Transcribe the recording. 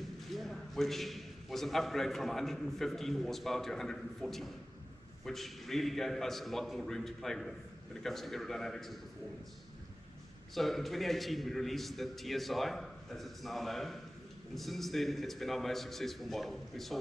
Which was an upgrade from 115 horsepower to 140, which really gave us a lot more room to play with when it comes to aerodynamics and performance. So in 2018, we released the TSI, as it's now known, and since then, it's been our most successful model. We sold